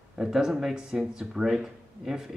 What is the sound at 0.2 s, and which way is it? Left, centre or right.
Speech, centre.